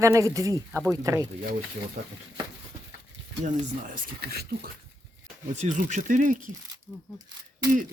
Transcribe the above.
Їх дві або й три. Я ось отак от. Я не знаю, скільки штук. Оці зубчаті рейки. І